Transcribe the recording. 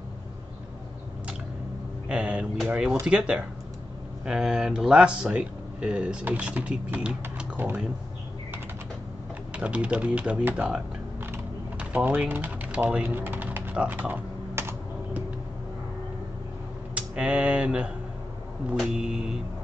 And we are able to get there. And the last site is http://www.fallingfalling.com. And we